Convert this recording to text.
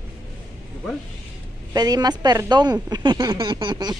¿Cuál? Pedí más perdón.